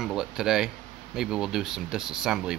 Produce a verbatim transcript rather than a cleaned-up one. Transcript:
It today. Maybe we'll do some disassembly.